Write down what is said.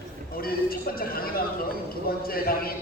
우리 첫 번째 강의만큼 두 번째 강의.